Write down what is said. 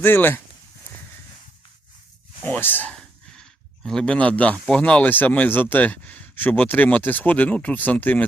Ось. Глибина, да. Погналися ми за те, щоб отримати сходи. Ну, тут сантиметрів.